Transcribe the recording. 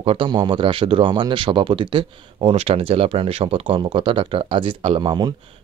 কর্মকর্তা মোহাম্মদ রাশেদুর রহমানের সভাপতিত্বে অনুষ্ঠানে জেলা প্রাণী সম্পদ কর্মকর্তা ডাক্তার আজিজ আল মামুন,